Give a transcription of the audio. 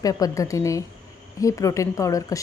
पद्धतीने ही protein powder कशी.